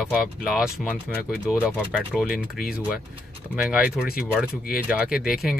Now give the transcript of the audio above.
दफ़ा last month में कोई 2 दफ़ा पेट्रोल इंक्रीज़ हुआ है, तो महंगाई थोड़ी सी बढ़ चुकी है। जाके देखेंगे।